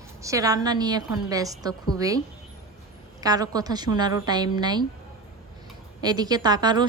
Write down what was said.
সে রান্না নিয়ে এখন ব্যস্ত খুবই, কারো কথা শোনারও টাইম নাই, এদিকে তাকারও।